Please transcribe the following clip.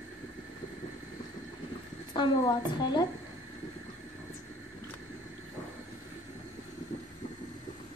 წამოვაცხელებ.